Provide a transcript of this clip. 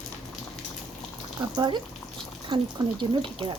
আবার খানিকক্ষণের জন্য ঢেকে রাখবো।